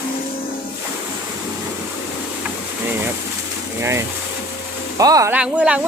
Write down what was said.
นี่ครับ ยังไง พ่อล้างมือล้างมือ